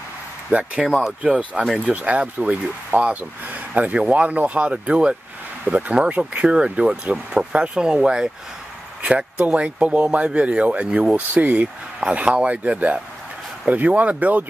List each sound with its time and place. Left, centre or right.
0.5 s speech: right